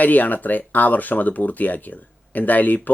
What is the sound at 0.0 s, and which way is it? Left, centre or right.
Speech, left.